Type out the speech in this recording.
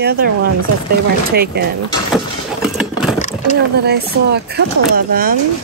The other ones if they weren't taken. Now that I saw a couple of them.